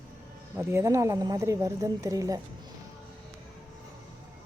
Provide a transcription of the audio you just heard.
அது எதனால் அந்த மாதிரி வருதுன்னு தெரியல.